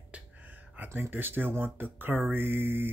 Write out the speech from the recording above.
I think they still want the Curry.